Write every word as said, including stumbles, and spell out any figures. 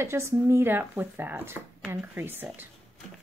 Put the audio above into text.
Just meet up with that and crease it.